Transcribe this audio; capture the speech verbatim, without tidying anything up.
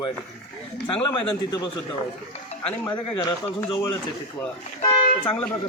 चांगलं मैदान तिथं पण सुद्धा व्हायचं आणि माझ्या काय घरापासून जवळच आहे टिटवाळा, तर चांगल्या प्रकारे.